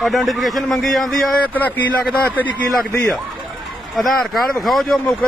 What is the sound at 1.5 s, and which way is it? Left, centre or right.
Speech, left.